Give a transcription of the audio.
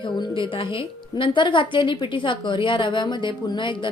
ठेवून देत आहे. नंतर घातलेली पिठी साखर या रव्यामध्ये पुन्हा एकदा.